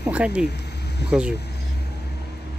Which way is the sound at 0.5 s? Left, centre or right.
Left.